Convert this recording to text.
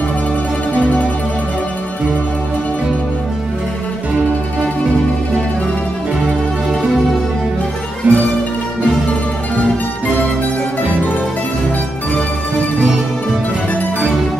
(no speech)